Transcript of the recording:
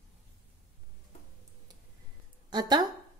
आता.